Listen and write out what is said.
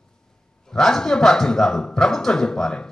రాజకీయ పార్టీలు కాదు, ప్రభుత్వం చెప్పాలి.